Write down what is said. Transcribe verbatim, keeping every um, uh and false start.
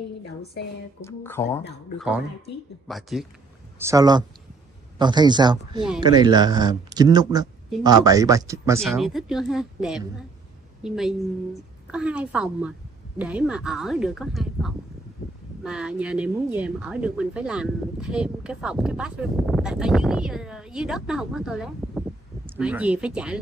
Đậu xe cũng Khó, đậu được khó. Ba chiếc. Ba chiếc. Sao Lon? Lon thấy sao? Nhà Cái này là chín nút đó. À, Chín nút. bảy, ba, ba sáu. Nhà này thích quá ha, đẹp quá. Nhưng mà có hai phòng mà để mà ở được có hai phòng. Mà nhà này muốn về mà ở được mình phải làm thêm cái phòng, cái bathroom tại ở dưới ờ, dưới đất nó không có toilet. Mà Đúng rồi. gì phải chạy.